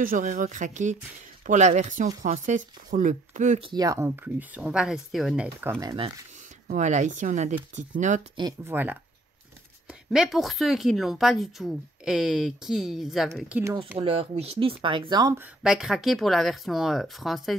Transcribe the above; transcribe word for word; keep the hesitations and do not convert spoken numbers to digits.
J'aurais recraqué pour la version française pour le peu qu'il y a en plus. On va rester honnête quand même, hein. Voilà, ici on a des petites notes et voilà. Mais pour ceux qui ne l'ont pas du tout et qui, qui l'ont sur leur wishlist par exemple, bah, craquer pour la version euh, française.